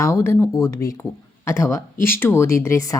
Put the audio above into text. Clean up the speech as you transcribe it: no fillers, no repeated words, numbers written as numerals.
ಯಾವುದನ್ನು ಓದಬೇಕು ಅಥವಾ ಇಷ್ಟು ಓದಿದರೆ.